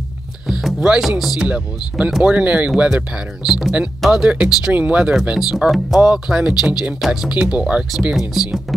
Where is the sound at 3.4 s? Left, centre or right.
Centre.